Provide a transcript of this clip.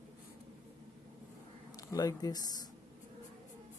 Like this.